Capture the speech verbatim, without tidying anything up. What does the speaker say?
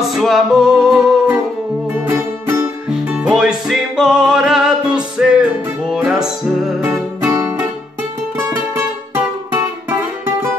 Nosso amor foi-se embora do seu coração.